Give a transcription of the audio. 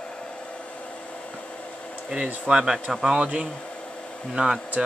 It is flatback topology, not